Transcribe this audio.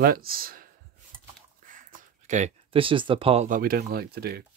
Okay, this is the part that we don't like to do.